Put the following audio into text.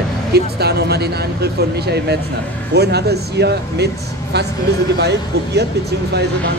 Gibt es da nochmal den Angriff von Michael Metzner? Vorhin hat er es hier mit fast ein bisschen Gewalt probiert, beziehungsweise waren